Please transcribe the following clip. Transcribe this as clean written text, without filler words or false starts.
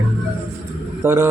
तर.